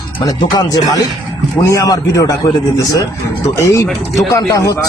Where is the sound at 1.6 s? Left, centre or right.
Left.